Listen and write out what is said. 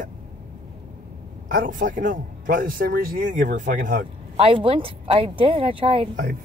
I don't fucking know. Probably the same reason you didn't give her a fucking hug. I went. I did. I tried.